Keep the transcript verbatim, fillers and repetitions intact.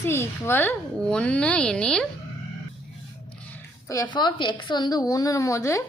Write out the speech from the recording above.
Equal ஒன்று எனில், இப்போ F of X வந்து ஒன்றுன்னும் போது.